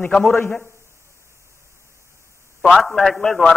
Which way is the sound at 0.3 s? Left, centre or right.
Left.